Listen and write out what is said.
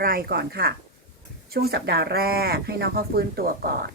ก่อนค่ะ ช่วงสัปดาห์แรกให้น้องเขาฟื้นตัวก่อน